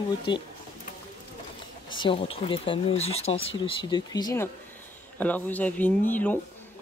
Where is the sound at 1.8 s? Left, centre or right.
Centre.